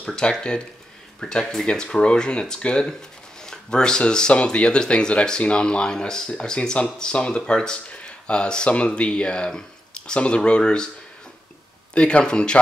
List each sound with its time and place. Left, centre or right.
0.0 s speech: centre
11.9 s speech: left